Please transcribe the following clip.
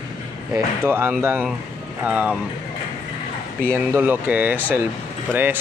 Esto andan viendo lo que es el precio.